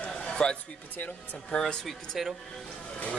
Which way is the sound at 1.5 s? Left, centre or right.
Left.